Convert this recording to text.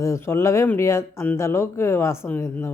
சொல்லவே முடியாது, அந்த அளவுக்கு வாசம். இந்த.